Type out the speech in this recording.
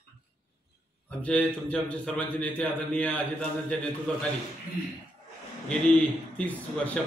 आमचे, तुमचे, आमचे सर्वांचे नेते आदरणीय अजितदादांच्या नेतृत्वाखाली गेली 30 वर्षा.